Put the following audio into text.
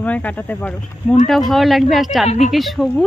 সময় কাটাতে পারো, মনটাও ভালো লাগবে আর চারদিকে সবুজ।